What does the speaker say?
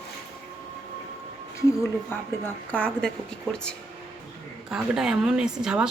কি হলো, বাপরে বাপ, কাক দেখো কি করছে। কাকটা এমন এসে ঝাওয়া।